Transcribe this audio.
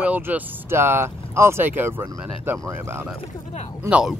I'll take over in a minute, don't worry about it. Take over now? No.